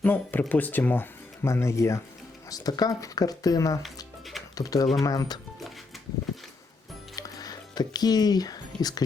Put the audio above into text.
Ну, припустимо, в мене є ось така картина, тобто елемент такий, і, скажімо,